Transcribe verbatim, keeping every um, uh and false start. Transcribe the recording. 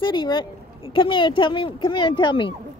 City, right? Come here, tell me. Come here and tell me.